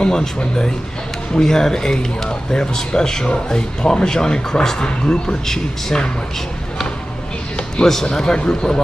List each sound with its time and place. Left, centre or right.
0.0 s speech: centre
7.7 s speech: centre